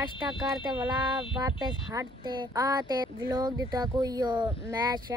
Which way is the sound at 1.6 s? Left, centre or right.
Centre.